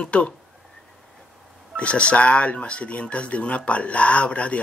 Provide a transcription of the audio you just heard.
De esas almas sedientas de una palabra, de